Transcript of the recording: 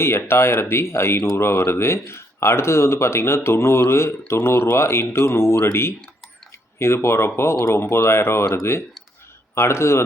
8,500 ரூவா வருது. அடுத்தது வந்து பார்த்திங்கன்னா 90 ரூபா இன்ட்டு 100 அடி, இது போகிறப்போ ஒரு 9,000 ரூபா வருது. அடுத்தது.